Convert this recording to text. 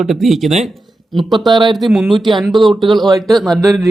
എത്തിയിരിക്കുന്നത്. 36,350 വോട്ടുകളുമായിട്ട് നല്ലൊരു.